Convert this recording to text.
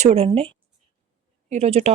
చూడండి. ఈరోజు.